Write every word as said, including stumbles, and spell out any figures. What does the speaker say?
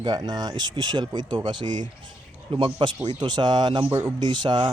Na special po ito kasi lumagpas po ito sa number of days sa.